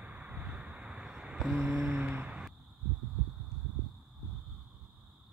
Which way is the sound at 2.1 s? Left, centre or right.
Right.